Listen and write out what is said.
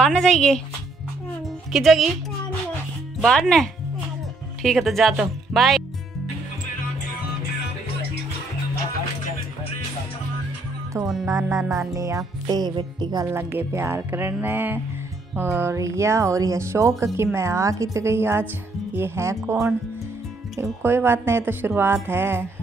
बाहर न जाइए, कित जागी? बाहर ने? ठीक है, तो जा तो, बाय। तो नाना नानी आते ही बेटी का लगे प्यार करने, और या हो रही है शॉक कि मैं आ कित गई आज, ये है कौन? कोई बात नहीं, ये तो शुरुआत है।